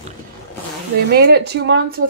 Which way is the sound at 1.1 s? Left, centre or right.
Right.